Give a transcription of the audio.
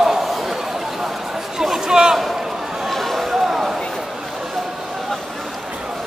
15초.